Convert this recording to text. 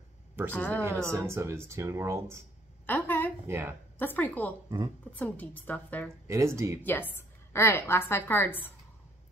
versus the innocence of his Toon Worlds. Okay. Yeah. That's pretty cool. Mm-hmm. That's some deep stuff there. It is deep. Yes. All right, last 5 cards.